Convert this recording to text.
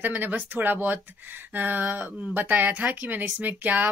मैंने बस थोड़ा बहुत बताया था कि मैंने इसमें क्या।